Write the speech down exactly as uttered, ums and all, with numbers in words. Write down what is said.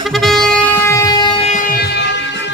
(no speech)